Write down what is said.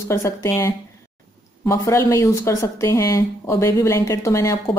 कर सकते हैं, मफरल में यूज़ कर सकते हैं, और बेबी ब्लैंकेट तो मैंने आपको